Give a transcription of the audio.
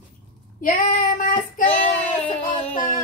Yeay, masker sekotak.